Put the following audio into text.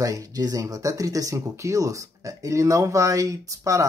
Aí, de exemplo, até 35 quilos, ele não vai disparar.